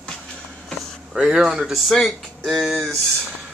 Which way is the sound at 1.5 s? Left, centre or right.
Centre.